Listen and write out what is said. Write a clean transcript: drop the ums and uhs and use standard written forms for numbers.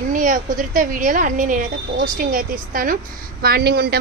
ఎన్ని కుదిరితే వీడియోలో అన్నీ నేనైతే పోస్టింగ్ అయితే ఇస్తాను. వార్నింగ్ ఉంటే.